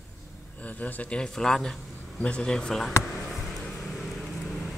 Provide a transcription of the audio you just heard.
Chúng ta sẽ tiến hành flash nhé. Chúng ta sẽ tiến hành flash.